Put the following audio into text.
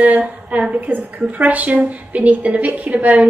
Because of compression beneath the navicular bone.